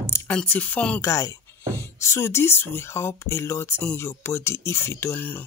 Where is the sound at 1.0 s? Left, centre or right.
Left.